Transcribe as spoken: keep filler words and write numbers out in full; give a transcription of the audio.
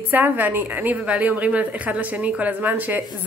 ואני ובעלי אומרים אחד לשני כל הזמן שזה